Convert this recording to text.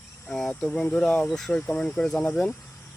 তো বন্ধুরা অবশ্যই কমেন্ট করে জানাবেন।